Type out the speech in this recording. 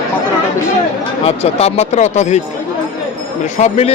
মাত্রাটা বেশি। আচ্ছা, তাপমাত্রা অত্যাধিক, মানে সব মিলিয়ে।